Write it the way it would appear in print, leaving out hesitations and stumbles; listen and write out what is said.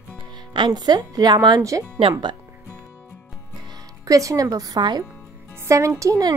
Answer Ramanujan number. Question number 5. 17 and